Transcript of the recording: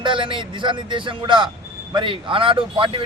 ఉండాలని దిశానిర్దేశం కూడా మరి ఆనాడు పార్టీ.